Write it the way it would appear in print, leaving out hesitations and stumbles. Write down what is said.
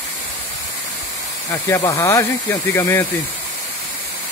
Aqui é a barragem, que antigamente